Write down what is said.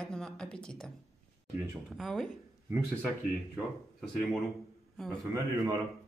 Приятного аппетита. Qui vient surtout. Ah oui? Nous, c'est ça qui est, tu vois, ça c'est les moellons. Ah La femelle et le mâle.